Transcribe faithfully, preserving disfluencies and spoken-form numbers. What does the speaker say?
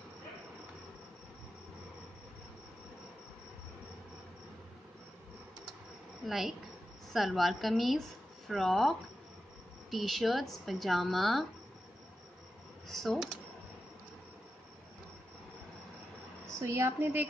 Like salwar kameez, frock, t-shirts, pajama. So so ये आपने देखा।